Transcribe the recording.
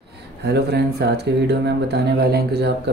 hello friends, आज के video में हम बताने वाले हैं कि जो आपका